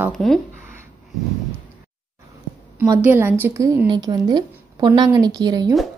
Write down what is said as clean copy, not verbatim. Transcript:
ஆகும். மதிய லஞ்சுக்கு இன்றைக்கி வந்து பொன்னாங்கண்ணி கீரையும்.